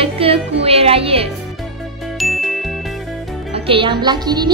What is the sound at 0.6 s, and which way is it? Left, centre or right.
Speech, right.